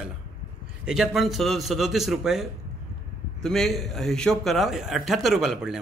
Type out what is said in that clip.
याच्यात पण 37 रुपये तुम्ही हिशोब करा, 78 रुपयाला पडले.